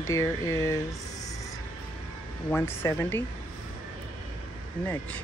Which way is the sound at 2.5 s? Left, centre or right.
Centre.